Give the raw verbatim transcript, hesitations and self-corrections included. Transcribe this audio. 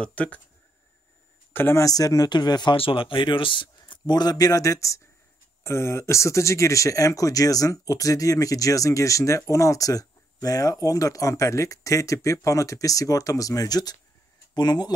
Dağıttık. Klemensleri nötr ve farz olarak ayırıyoruz. Burada bir adet e, ısıtıcı girişi Emco cihazın otuz yedi yirmi iki cihazın girişinde on altı veya on dört amperlik T tipi pano tipi sigortamız mevcut. Bunu mutlaka